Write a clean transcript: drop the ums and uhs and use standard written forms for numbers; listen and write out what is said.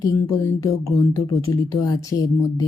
কিংবদন্তি গ্রন্থ প্রচলিত আছে। এর মধ্যে।